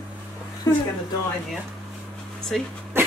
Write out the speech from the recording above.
He's going to die now. See?